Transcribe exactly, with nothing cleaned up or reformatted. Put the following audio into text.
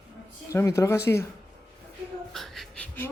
장미 들어가세요.